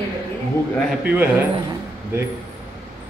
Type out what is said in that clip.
भूख हैप्पी हुए है देख।